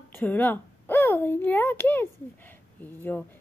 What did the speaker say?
Turtle. Oh, yeah, kids. Yo.